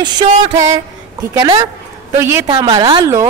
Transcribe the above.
Short है, ठीक है ना। तो ये था हमारा लॉ।